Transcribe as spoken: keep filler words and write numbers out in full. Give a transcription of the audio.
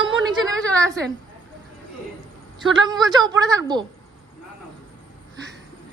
আম্মু নিচে নেমে চলে আসেন। ছোট আম্মু বলছে ওপরে থাকবো।